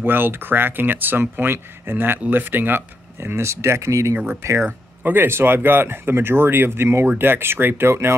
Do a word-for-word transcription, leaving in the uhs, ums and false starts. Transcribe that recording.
Weld cracking at some point and that lifting up and this deck needing a repair. Okay, so I've got the majority of the mower deck scraped out now.